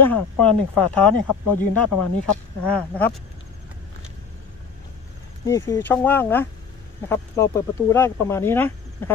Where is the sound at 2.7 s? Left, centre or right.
Centre.